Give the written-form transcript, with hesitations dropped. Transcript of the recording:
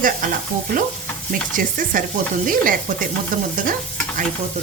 అలా పోపులో మిక్స్ చేస్తే సరిపోతుంది, లేకపోతే ముద్ద ముద్దగా అయిపోతుంది.